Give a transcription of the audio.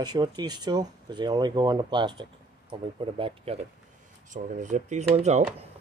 With these two, because they only go on the plastic when we put it back together. So we're going to zip these ones out.